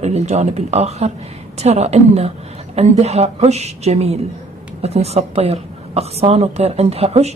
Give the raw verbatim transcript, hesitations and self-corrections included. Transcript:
إلى الجانب الآخر، ترى أن عندها عش جميل. لا تنسى الطير، أغصان وطير عندها عش.